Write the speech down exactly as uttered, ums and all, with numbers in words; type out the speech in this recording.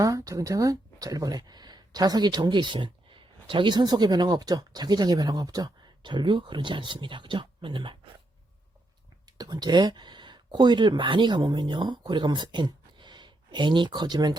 차근차근. 자, 일 번에 자석이 정지해 있으면 자기 선속의 변화가 없죠. 자기장의 변화가 없죠. 전류 흐르지 않습니다. 그죠? 맞는 말. 두 번째, 코일을 많이 감으면요. 코일 감으면서 N. N이 커지면.